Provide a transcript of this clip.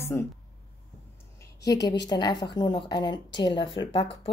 Hier gebe ich dann einfach nur noch einen Teelöffel Backpulver.